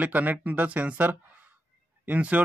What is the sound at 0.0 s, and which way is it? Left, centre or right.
A man's voice, right.